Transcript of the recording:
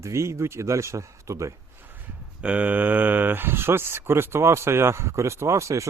Дві йдуть і далі туди. Щось користувався я, користувався і щось.